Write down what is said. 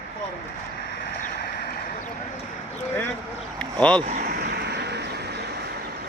Al.